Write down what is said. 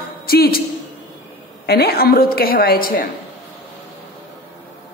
ચીજ એને અમૃત કહેવાય છે.